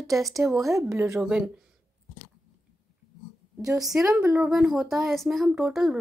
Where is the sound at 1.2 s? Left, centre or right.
Centre.